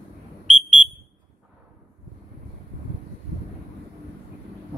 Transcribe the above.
(no speech)